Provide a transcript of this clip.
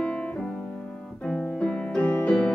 (no speech)